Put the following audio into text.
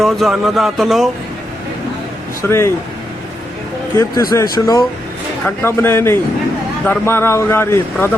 రోజు అన్నదాతలు శ్రీ కీర్తిశేషులు కంఠమనేని ధర్మారావు గారి ప్రథమ.